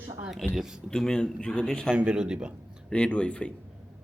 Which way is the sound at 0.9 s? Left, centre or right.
Centre.